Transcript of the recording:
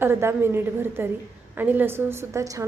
अर्धा मिनिटभर तरी. आणि लसूणसुद्धा छान.